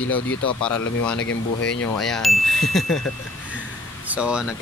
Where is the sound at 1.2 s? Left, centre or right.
Left.